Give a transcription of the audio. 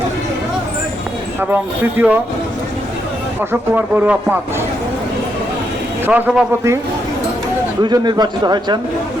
এবং তৃতীয় অশোক কুমার বড়ুয়া 5। সহসভাপতি দুইজন নির্বাচিত হয়েছেন।